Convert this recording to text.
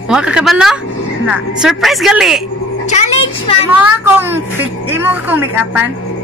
Wa ka kabalo? Na. Surprise gali. Challenge man. Imo akong make-upan.